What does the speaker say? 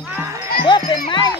Bo pemain.